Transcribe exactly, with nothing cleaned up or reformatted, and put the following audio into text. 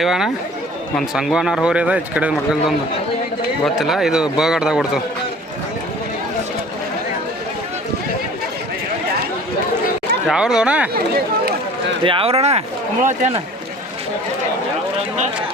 ಇವಣ ಒಂದು ಸಂಗುವನಾರ್ ಹೋರಿ ಅದ, ಹೆಚ್ಚು ಕಡೆ ಮಗ್ಗಲ್ದೊಂದು ಗೊತ್ತಿಲ್ಲ. ಇದು ಬಗಡ್ದಾಗ ಕೊಡ್ತದ. ಯಾವ್ದು ಅಣ್ಣ? ಯಾವ್ರಣ? ಕುಂಬಳತೇನ.